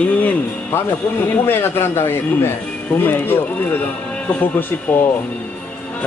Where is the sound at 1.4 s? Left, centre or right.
Left.